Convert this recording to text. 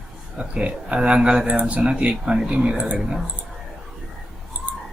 Okay, அது அங்கால தேவைன்னு சொன்னால் கிளிக் பண்ணிவிட்டு மிரர் எடுங்க.